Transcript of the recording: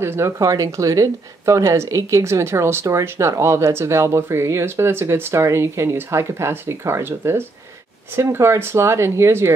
There's no card included. Phone has 8 gigs of internal storage. Not all of that's available for your use, but that's a good start, and you can use high-capacity cards with this. SIM card slot, and here's your